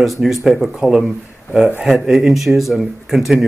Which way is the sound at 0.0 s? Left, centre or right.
Centre.